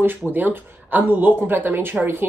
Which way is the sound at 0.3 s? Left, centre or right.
Right.